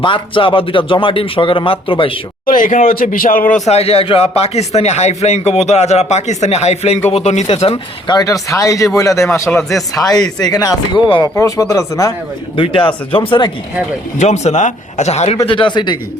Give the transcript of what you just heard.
বাচ্চা আবার দুইটা জমা ডিম সহকারে মাত্র 2200। এখানে রয়েছে বিশাল বড় সাইজে একটা পাকিস্তানি হাই ফ্লাইং কবুতর। আর যারা পাকিস্তানি হাই ফ্লাইং কবুতর নিতে চান, কারণ এটার সাইজে বইলা দেয় মাশাআল্লাহ, যে সাইজ এখানে আছে গো বাবা, পরশপত্র আছে না? দুইটা আছে, জমছে নাকি? হ্যাঁ ভাই। জমছে না? আচ্ছা, হাড়ির উপর যেটা আছে এটা কি?